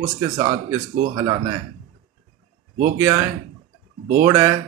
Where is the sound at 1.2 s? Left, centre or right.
Centre.